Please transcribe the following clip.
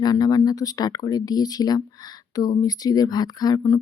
রান্নাবান্না তো স্টার্ট করে দিয়েছিলাম, তো মিস্ত্রিদের ভাত খাওয়ার কোনো।